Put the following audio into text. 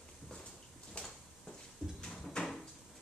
(no speech)